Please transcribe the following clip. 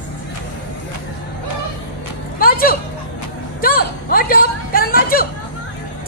Maju. Jalan, hadap kanan maju.